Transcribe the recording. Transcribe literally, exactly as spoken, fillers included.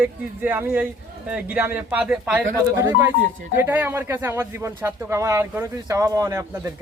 ব্যক্তি যে আমি এই এ, গ্রামের পাদে পায়ের পদধূলি পাইছি, এটাই আমার কাছে আমার জীবন সার্থক। আমার আর কোনো কিছু চাওয়া পাওয়া নেই আপনাদের।